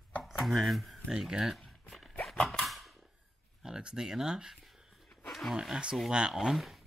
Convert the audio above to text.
And then, there you go. That looks neat enough. Right, that's all that on.